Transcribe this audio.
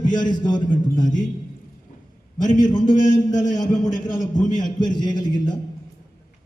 BRS government ఉన్నది. మరి మీరు 253 ఎకరాల భూమి అక్వైర్ చేయగలిగిందా?